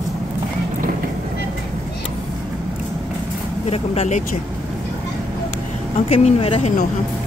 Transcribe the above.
Voy a comprar leche. Aunque mi nuera se enoja.